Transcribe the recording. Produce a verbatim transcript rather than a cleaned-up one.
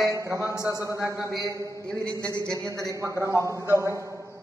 ક્રમાંક સહસંબંધાંકના બે એવી રીત લીધી જેની અંદર એકમાં ક્રમ આપી દીધો હોય.